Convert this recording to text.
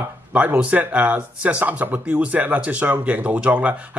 買部 Z 30個 Dual Z 啦，即係雙鏡套裝啦。